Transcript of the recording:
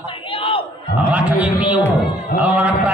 Lagi Rio.